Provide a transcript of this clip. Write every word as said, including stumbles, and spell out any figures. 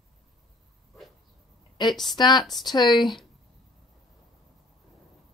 It starts to